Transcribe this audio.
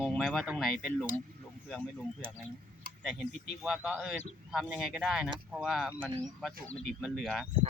งไหมว่าตรงไหนเป็นหลุมหลุมเผือกไม่หลุมเผือกอะไรเงี้ยแต่เห็นพี่ติ๊กว่าก็เออทำยังไงก็ได้นะ เพราะว่ามันวัตถุมันดิบมันเหลือ